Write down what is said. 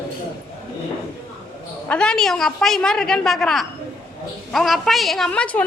அதான் நீ அவங்க அப்பாயி மாதிரி இருக்கேன்னு பார்க்குறான். அவங்க அப்பா எங்கள் அம்மா.